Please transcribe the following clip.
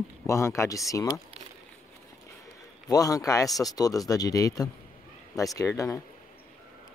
Vou arrancar de cima. Vou arrancar essas todas da direita, da esquerda, né?